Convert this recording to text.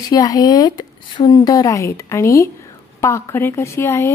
कशी आहेत? सुंदर आहेत. आणि पाखरे कशी आहेत?